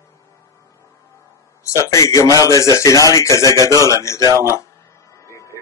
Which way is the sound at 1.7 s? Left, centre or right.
Left.